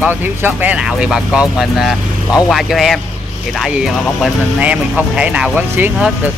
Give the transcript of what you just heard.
Có thiếu sót bé nào thì bà con mình bỏ qua cho em. Thì tại vì mà một mình em mình không thể nào quán xuyến hết được.